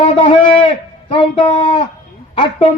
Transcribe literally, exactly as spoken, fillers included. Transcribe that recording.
आहे चौदा.